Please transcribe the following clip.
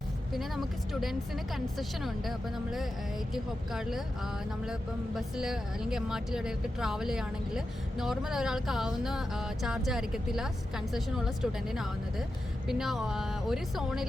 പിന്നെ നമുക്ക് സ്റ്റുഡൻസിന് കൺസെഷൻ ഉണ്ട്. അപ്പോൾ നമ്മൾ AT hope കാർഡിൽ നമ്മളിപ്പം ബസ്സിൽ അല്ലെങ്കിൽ MRTയിൽ എവിടെയൊക്കെ ട്രാവൽ ചെയ്യുകയാണെങ്കിൽ നോർമൽ ഒരാൾക്ക് ആവുന്ന ചാർജ് ആയിരിക്കത്തില്ല കൺസെഷനുള്ള സ്റ്റുഡൻറ്റിനാവുന്നത്. പിന്നെ ഒരു സോണിൽ